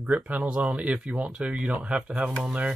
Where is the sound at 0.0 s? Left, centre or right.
Right.